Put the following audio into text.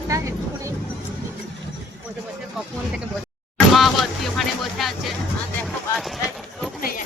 একটুখানি বসে বসে কখন থেকে বসে, মা বসি ওখানে বসে আছে। আর দেখো বাসটায় লোক নেই।